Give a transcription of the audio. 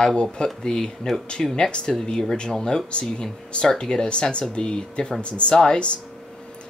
I will put the Note 2 next to the original Note so you can start to get a sense of the difference in size.